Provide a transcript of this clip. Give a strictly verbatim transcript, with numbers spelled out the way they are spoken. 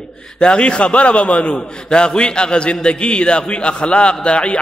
د هغوی خبره به منو، د هغوی هغه زندګي، د هغوی اخلاق، د هغوی.